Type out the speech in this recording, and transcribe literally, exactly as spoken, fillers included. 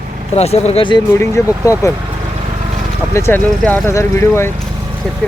तर अशा प्रकारचे लोडिंग जे बघतो आपण, आपल्या चॅनलवरती आठ हजार व्हिडिओ आहेत. शेतकरी.